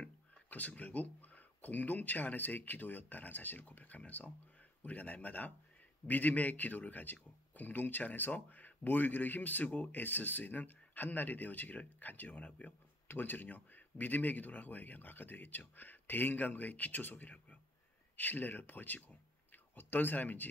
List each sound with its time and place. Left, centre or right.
0.5 s speech: left
13.1 s speech: left